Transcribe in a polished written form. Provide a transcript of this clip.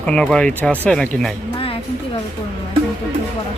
কোনো করার ইচ্ছা আছে নাকি নাই? না, এখন কিভাবে করবো? এখন তো একটু।